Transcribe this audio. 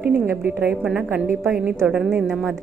நீங்கள் இப்படி ட்ரை பண்ணால் கண்டிப்பாக இனி தொடர்ந்து இந்த மாதிரி.